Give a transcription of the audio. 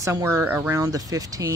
Somewhere around the 15